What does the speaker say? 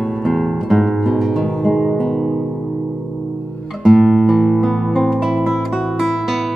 (no speech)